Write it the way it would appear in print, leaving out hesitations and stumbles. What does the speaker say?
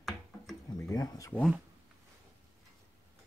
There we go, that's one.